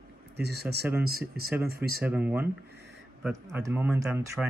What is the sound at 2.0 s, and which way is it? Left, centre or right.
Speech, centre.